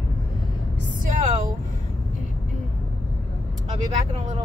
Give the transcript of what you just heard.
So I'll be back in a little